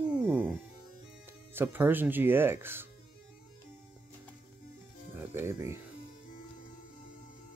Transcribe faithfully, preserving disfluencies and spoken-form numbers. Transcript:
Ooh, it's a Persian G X. That baby.